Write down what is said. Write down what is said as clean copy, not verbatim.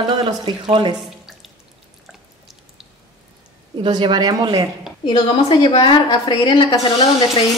De los frijoles y los llevaré a moler. Y los vamos a llevar a freír en la cacerola donde freímos.